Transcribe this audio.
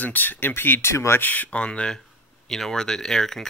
Doesn't impede too much on the, you know, where the air can